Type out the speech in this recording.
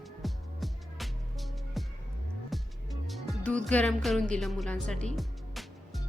दूध गरम करून दिलं मुलांसाठी.